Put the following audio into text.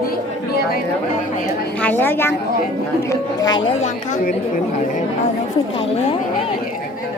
มีอะไรต้องแก้ไขอะไร ถ่ายแล้วยัง ถ่ายแล้วยังคะ ฟื้นถ่ายให้ เออน้องฟื้นถ่ายแล้ว